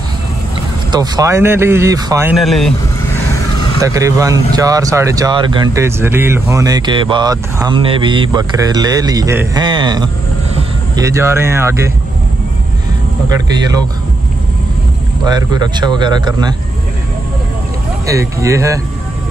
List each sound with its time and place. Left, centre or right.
0.9 s speech: centre
3.8 s speech: centre
13.3 s speech: centre
15.2 s speech: centre
18.0 s speech: centre